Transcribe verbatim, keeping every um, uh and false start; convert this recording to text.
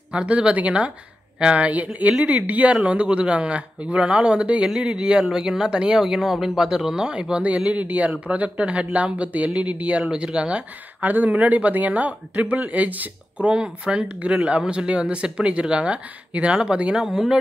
அடுத்தது பார்த்தீங்கன்னா LED TRL வந்து கொடுத்துருக்காங்க. இவ்வளோ நாள் வந்துட்டு எல்இடி டிஆர்எல் வைக்கணும்னா தனியாக வைக்கணும் அப்படின்னு பார்த்துட்டு இருந்தோம். இப்போ வந்து L E D D R L projected head lamp with L E D D R L வச்சுருக்காங்க. அடுத்தது முன்னாடி பார்த்தீங்கன்னா triple edge chrome front grille அப்படின்னு சொல்லி வந்து செட் பண்ணி வச்சுருக்காங்க. இதனால் பார்த்தீங்கன்னா முன்னாடி.